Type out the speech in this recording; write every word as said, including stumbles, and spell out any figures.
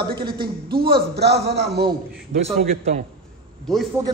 Que ele tem duas brasas na mão. Dois foguetão. Dois foguetão.